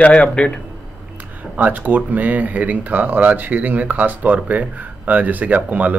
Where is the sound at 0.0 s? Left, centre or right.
Centre.